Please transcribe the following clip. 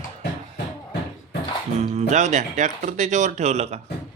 जाऊ द्या. ट्रॅक्टर त्याच्यावर ठेवलं का?